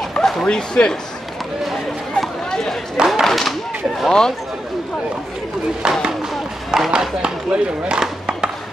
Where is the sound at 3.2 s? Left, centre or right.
Centre.